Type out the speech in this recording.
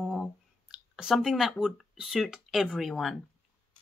Something that would suit everyone.